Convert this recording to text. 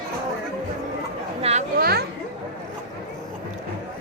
Nagoya.